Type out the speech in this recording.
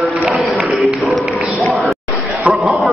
From Homer.